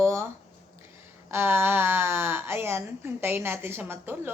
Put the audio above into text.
Ayan, hintayin natin siya matulog.